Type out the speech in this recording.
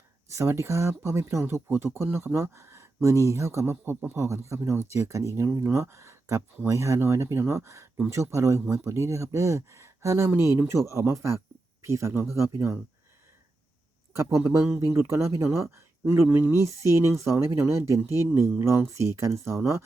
สวัสดีครับพ่อแม่พี่น้องทุกผู้ทุกคนเนาะครับเนาะ มื้อนี้เฮาก็มาพบมาพ้อกันครับพี่น้องเจอกันอีกแล้วเนาะพี่น้องเนาะกับหวยฮานอยนะพี่น้องเนาะหนุ่มโชคพารวยหวยปลดหนี้ด้วยครับเด้อฮานอยมื้อนี้หนุ่มโชคเอามาฝากพี่ฝากน้องคือเก่าพี่น้อง ครับผมไปเบิ่งวิ่งรูดก่อนเนาะพี่น้องเนาะวิ่งรูดมันมี4 1 2นะพี่น้องเนาะเด่นที่1รอง4กัน2เนาะ